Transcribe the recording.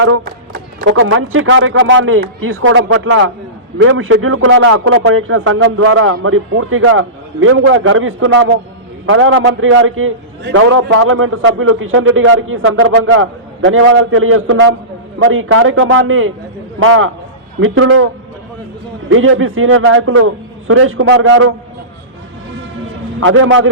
ఒక మంచి కార్యక్రమాన్ని తీసుకోవడం పట్ల మేము షెడ్యూల్ కులాల హక్కుల పరిరక్షణ సంఘం ద్వారా మరి పూర్తిగా మేము కూడా గర్విస్తున్నాము. ప్రధానమంత్రి గారికి, గౌరవ పార్లమెంటు సభ్యులు కిషన్ రెడ్డి గారికి ఈ సందర్భంగా ధన్యవాదాలు తెలియజేస్తున్నాం. మరి ఈ కార్యక్రమాన్ని మా మిత్రులు, బీజేపీ సీనియర్ నాయకులు సురేష్ కుమార్ గారు, అదే మాదిరి.